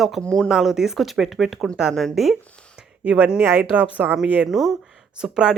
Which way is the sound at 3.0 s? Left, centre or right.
Right.